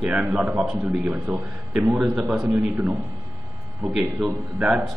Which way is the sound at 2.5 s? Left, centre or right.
Right.